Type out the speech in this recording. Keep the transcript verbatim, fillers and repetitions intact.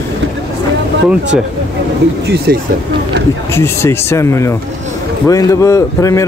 Pulchi? Bu ikki yuz sakson. ikki yuz sakson million. Bu endi bu Premier.